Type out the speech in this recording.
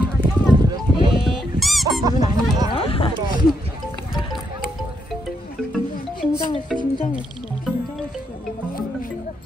네. 줄은 아니에요. 긴장했어, 긴장했어, 긴장했어.